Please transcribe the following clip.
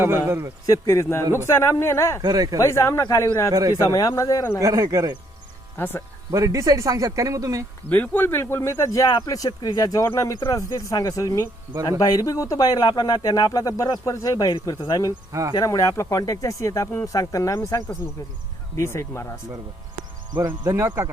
बरोबर. शेतकरीच ना नुकसान आमने ना. खरंय, खरंय. पैसा आमना खाली खरंय, खिसा आमना जाईल ना. खरंय खरंय. असं. बरं, डिसाईड सांगशात का नाही मग तुम्ही? बिलकुल बिलकुल. मी तर ज्या आपले शेतकरी ज्या जवळना मित्र असते ते सांगत मी. आणि बाहेर बी होतो, बाहेर आपला ना त्यांना आपला तर बराच परिचय बाहेर फिरतोच आम्ही. त्यामुळे आपला कॉन्टॅक्ट जास्त येत, आपण सांगताना आम्ही सांगतोच लोक डिसाईड मारा असं. बरोबर, बरं, धन्यवाद काका.